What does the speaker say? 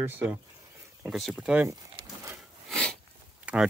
So don't go super tight. All right,